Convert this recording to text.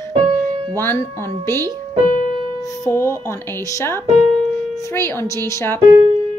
1 on B, 4 on A sharp, 3 on G sharp,